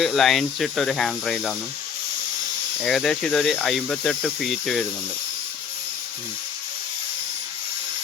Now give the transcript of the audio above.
Lines ഇട്ടൊരു hand റെയിലാണ്. ഏകദേശം ഇതൊരു 58 feet വരുന്നുണ്ട്.